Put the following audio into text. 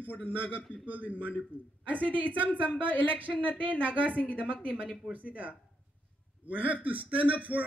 For the Naga people in Manipur. ꯑꯁꯤꯗꯤ ꯏꯆꯝ ꯆꯝꯕ election ꯅꯠꯇꯦ ꯅꯥꯒꯥꯁꯤꯡꯒꯤꯗꯃꯛꯇꯤ ꯃꯅꯤꯄꯨꯔꯁꯤꯗ꯫ We have to stand up for